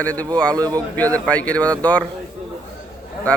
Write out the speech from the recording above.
জানিয়ে দেবো আলু এবং পেঁয়াজের পাইকারি বাজার দর। তার